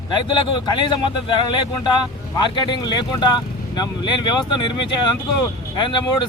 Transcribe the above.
రైతులకు కనీస మద్దతు ధర లేకుండా, మార్కెటింగ్ లేకుండా లేని వ్యవస్థ నిర్మించేందుకు నరేంద్ర మోడీ.